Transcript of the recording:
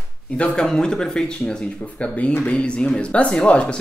Então fica muito perfeitinho, assim, tipo, fica bem, bem lisinho mesmo. Então assim, lógico, se